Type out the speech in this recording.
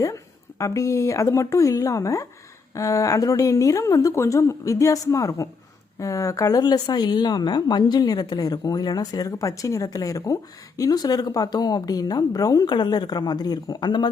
அப்படி அது மட்டும் இல்லாமல் அதனுடைய நிறம் வந்து கொஞ்சம் வித்தியாசமாக இருக்கும். கலர்லெஸ்ஸாக இல்லாமல் மஞ்சள் நிறத்தில் இருக்கும். இல்லைன்னா சிலருக்கு பச்சை நிறத்தில் இருக்கும். இன்னும் சிலருக்கு பார்த்தோம் அப்படின்னா ப்ரௌன் கலரில் இருக்கிற மாதிரி இருக்கும். அந்த மாதிரி.